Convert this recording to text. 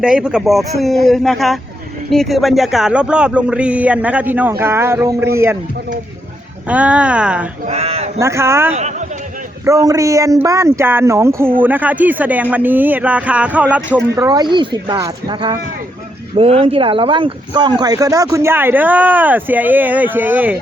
ได้เพื่อกระบอกซื้อนะคะ นี่คือบรรยากาศรอบๆโรงเรียนนะคะ พี่น้องคะโรงเรียน นะคะ โรงเรียนบ้านจานหนองคูนะคะ ที่แสดงวันนี้ราคาเข้ารับชม 120 บาทนะคะ เบิ้งที่ละระวังกล้องข่อยก็เด้อคุณยายเด้อเสียเอเอ้ยเสียเอ